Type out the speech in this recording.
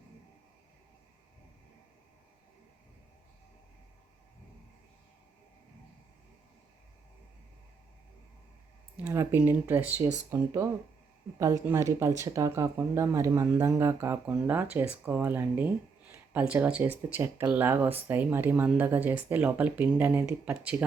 అలా పిండిని ప్రెస్ చేసుకుంటూ మరి పల్చగా కాకుండా మరి మందంగా కాకుండా చేసుకోవాలండి. పల్చగా చేస్తే చెక్కల్లాగా వస్తాయి, మరి మందగా చేస్తే లోపల పిండి అనేది పచ్చిగా.